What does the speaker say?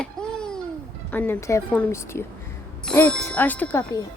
Annem telefonum istiyor. Evet, açtık kapıyı.